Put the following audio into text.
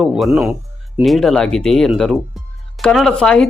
ನೀಡಲಾಗಿದೆ ಎಂದರು. ಕನ್ನಡ ಸಾಹಿತ್ಯ.